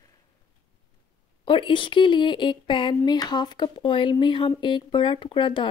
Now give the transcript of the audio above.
और इसके लिए एक पैन में half cup oil में हम एक बड़ा टुकड़ा।